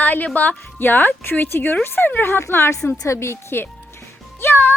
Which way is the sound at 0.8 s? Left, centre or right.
Left.